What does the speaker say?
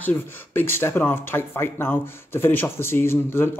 Big Stepanov type fight now to finish off the season. There's an